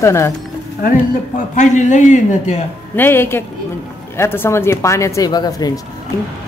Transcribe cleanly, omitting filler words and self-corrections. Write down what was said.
ना. अरे, फायली लई आहे ना त्या. नाही, एक एक आता समज हे पाण्याचं आहे बघा फ्रेंड्स.